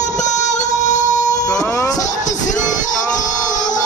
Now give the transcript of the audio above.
ست سری اکال۔